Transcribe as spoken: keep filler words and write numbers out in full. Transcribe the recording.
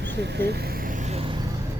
Hı hı.